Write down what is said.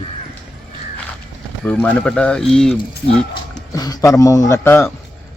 ബഹുമാനപ്പെട്ട ഈ പറമ്പുംകട്ട.